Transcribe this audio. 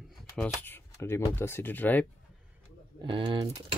First remove the CD drive and